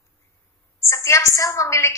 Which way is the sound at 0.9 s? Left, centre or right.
Left.